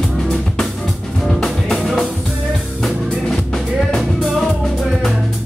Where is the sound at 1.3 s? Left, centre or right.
Centre.